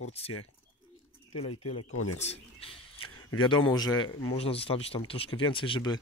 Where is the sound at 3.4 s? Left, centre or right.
Centre.